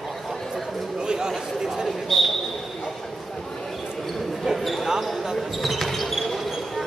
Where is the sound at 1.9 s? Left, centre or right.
Centre.